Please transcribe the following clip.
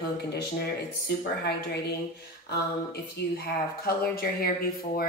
And conditioner. It's super hydrating. If you have colored your hair before,